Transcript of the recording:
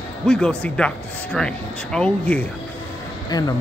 We go see Doctor Strange. Oh yeah. And the